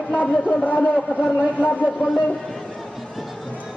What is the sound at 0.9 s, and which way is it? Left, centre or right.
Speech, centre.